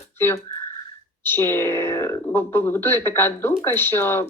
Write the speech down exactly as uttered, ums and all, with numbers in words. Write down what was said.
Чи бо побутує така думка, що